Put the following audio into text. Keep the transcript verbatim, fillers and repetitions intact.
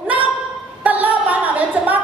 နောက်တလပိုင်းမှာပဲကျမ။